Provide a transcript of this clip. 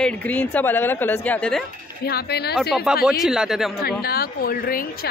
Green सब अलग अलग कलर्स के आते थे यहाँ पे ना। और पापा बहुत चिल्लाते थे हम लोग को। ठंडा कोल्ड ड्रिंक।